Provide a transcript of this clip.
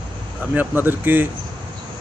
আমি আপনাদেরকে।